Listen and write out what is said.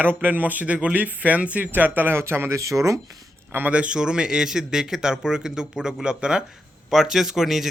Aeroplane মসজিদের গলি, ফ্যান্সির চারতলায় হচ্ছে আমাদের শোরুম। আমাদের শোরুমে এসে দেখে তারপরে কিন্তু প্রোডাক্টগুলো আপনারা পারচেস করে নিয়ে যেতে।